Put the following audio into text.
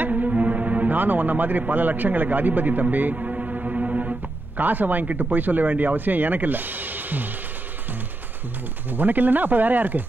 நானும் உன்ன மாதிரி பல லட்சங்களுக்கு அதிபதி தம்பி. காசை வாங்கிக்கிட்டு போய் சொல்ல வேண்டிய அவசியம் எனக்கு இல்லை. உனக்கு இல்லைன்னா அப்ப வேற யாருக்கு?